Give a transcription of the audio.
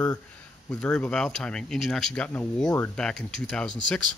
With variable valve timing. Engine actually got an award back in 2006.